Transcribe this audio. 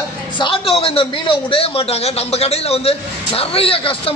சாப்பிட்டவங்க இந்த மீனை விடவே மாட்டாங்க. நம்ம கடையில் வந்து நிறைய கஸ்டமர்.